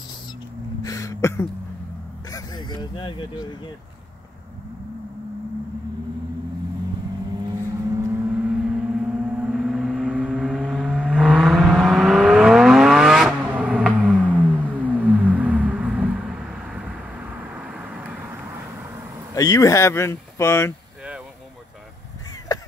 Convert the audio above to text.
There he goes. Now you got to do it again. Are you having fun? Yeah, I went one more time.